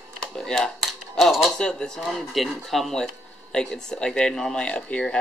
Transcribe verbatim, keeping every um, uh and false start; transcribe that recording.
But yeah. Oh, also, this one didn't come with, like, it's like they normally up here have.